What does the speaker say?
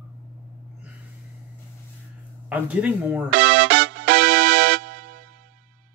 I'm getting more.